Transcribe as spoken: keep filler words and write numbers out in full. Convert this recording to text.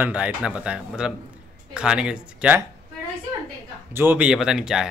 बन रहा है, इतना पता है। मतलब खाने के क्या है, जो भी है पता नहीं क्या है।